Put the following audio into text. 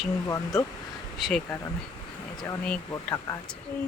বন্ধ, সেই কারণে এই যে অনেক বোর্ড ঢাকা আছে। এই।